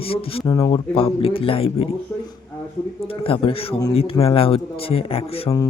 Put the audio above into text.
Krishnanagar public library. তারপরে সঙ্গীত মেলা হচ্ছে একসঙ্গে।